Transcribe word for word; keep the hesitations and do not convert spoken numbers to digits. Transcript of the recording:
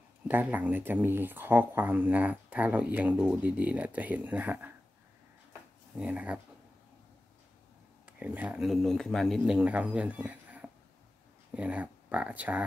ด้านหลังเนี่ยจะมีข้อความนะถ้าเราเอียงดูดีๆเนี่ยจะเห็นนะฮะ นี่นะครับ เห็นไหมฮะนุนๆขึ้นมานิดนึงนะครับเพื่อนตรงนี้ เนี่ยนะครับป่าช้า